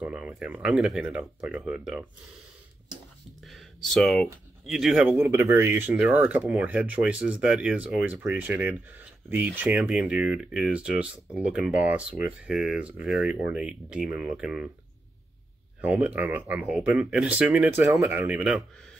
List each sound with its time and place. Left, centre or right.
0.0 s speech: centre
3.4 s speech: centre
5.2 s speech: centre
15.8 s speech: centre